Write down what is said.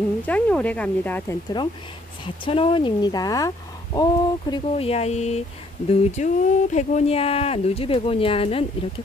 굉장히 오래 갑니다. 덴트롱 4,000원입니다. 그리고 이 아이 누주 베고니아는 이렇게.